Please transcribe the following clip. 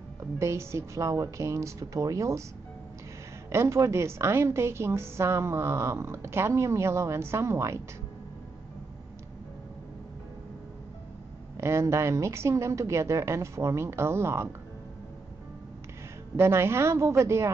Basic Flower Canes tutorials. And for this I am taking some cadmium yellow and some white, and I am mixing them together and forming a log. Then I have over there,